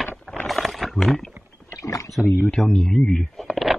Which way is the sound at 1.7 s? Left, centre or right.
Left.